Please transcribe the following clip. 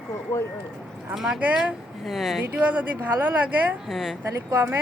ওই আমাকে ভিডিও যদি ভালো লাগে তাহলে কমেন্ট।